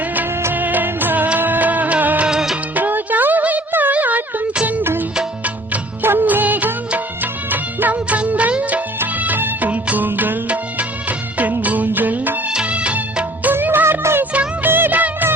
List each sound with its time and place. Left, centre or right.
0.5 s music: right
1.4 s music of bollywood: right
2.2 s music of bollywood: centre
2.7 s music: right
3.7 s a sound: right
4.8 s music: right
7.5 s music of bollywood: right
8.3 s music: right
11.6 s music: right
12.5 s music of bollywood: right
13.4 s music of bollywood: right